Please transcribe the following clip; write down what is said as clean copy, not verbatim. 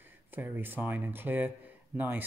Very fine and clear. Nice.